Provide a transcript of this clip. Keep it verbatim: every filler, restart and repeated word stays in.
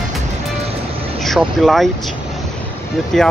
Shop Light e o Teatro.